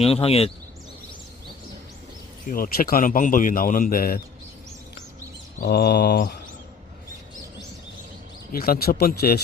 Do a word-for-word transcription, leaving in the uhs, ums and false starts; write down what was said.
동영상에 요 체크하는 방법이 나오는데, 어 일단 첫 번째.